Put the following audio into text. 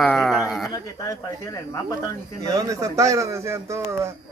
Estaban diciendo que está desaparecido en el mapa, estaban diciendo. ¿Y dónde está Tyron? Decían todos.